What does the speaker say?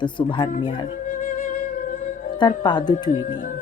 সুবহান মিয়ার। তার পা দুটোই নেই।